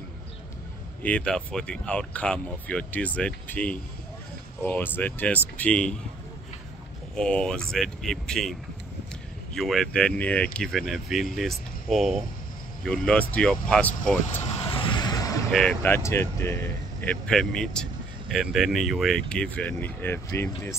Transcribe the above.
Either for the outcome of your DZP or ZSP or ZEP, you were then given a V list, or you lost your passport that had a permit, and then you were given a V list.